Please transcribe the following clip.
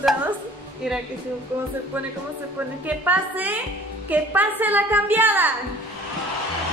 Vamos, mira que cómo se pone, cómo se pone. ¡Que pase! ¡Que pase la cambiada!